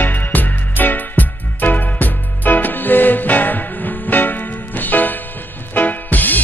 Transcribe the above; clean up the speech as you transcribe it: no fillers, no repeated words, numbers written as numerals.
Late night blues.